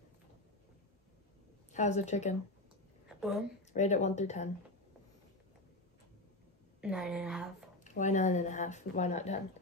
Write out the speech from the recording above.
How's the chicken? Well, Rate it 1 through 10. 9.5. Why 9.5? Why not 10?